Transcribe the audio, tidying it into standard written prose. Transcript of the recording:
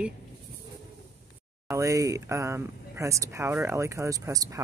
LA pressed powder, LA Colors pressed powder.